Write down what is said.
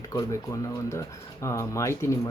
ಇಟ್ಕೊಳ್ಬೇಕು ಅನ್ನೋ ಒಂದು ಮಾಹಿತಿ ನಿಮ್ಮ.